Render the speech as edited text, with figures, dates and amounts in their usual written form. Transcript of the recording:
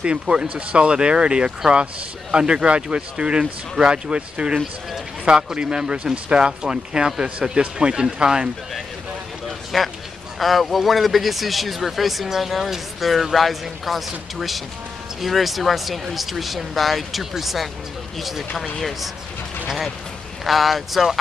The importance of solidarity across undergraduate students, graduate students, faculty members and staff on campus at this point in time. Yeah, well, one of the biggest issues we're facing right now is the rising cost of tuition. The university wants to increase tuition by 2% in each of the coming years ahead. So